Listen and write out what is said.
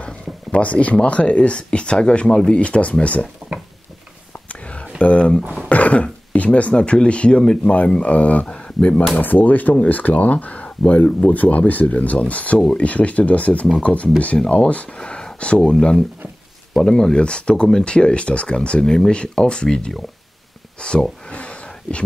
Was ich mache ist, ich zeige euch mal, wie ich das messe. Ich messe natürlich hier mit meiner Vorrichtung, ist klar, weil wozu habe ich sie denn sonst? So, ich richte das jetzt mal kurz ein bisschen aus. So, und dann, warte mal, jetzt dokumentiere ich das Ganze nämlich auf Video. So, ich